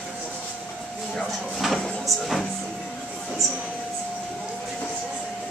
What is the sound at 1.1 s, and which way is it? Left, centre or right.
Speech, centre.